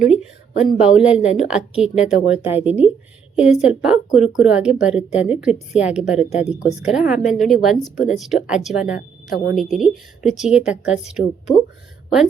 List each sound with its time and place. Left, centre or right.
0.0 s a woman's voice: centre
9.0 s speech: left
9.6 s a woman's voice: centre